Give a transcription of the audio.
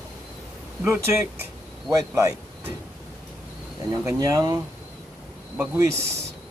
Blue check, white flight. Yan yung kanyang bagwis.